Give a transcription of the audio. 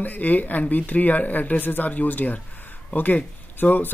A and B3 addresses are used here. Okay, so